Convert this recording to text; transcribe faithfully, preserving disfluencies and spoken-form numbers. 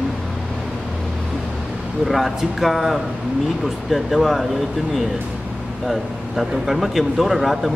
Ratsika mitos te tewa ya itu ni tato kalma ke mentora rata.